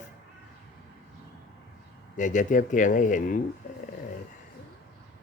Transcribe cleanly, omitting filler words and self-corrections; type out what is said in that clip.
อยากจะเทียบเคียงให้เห็น